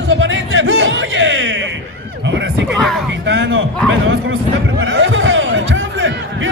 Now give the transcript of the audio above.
Su oponente. ¡Oye! Ahora sí que llega Gitano. Ve nomás cómo se está preparando. ¡El chanfle!